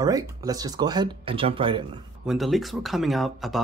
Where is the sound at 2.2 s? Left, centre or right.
Centre.